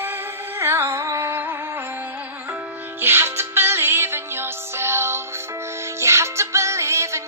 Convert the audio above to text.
You have to believe in yourself. You have to believe in.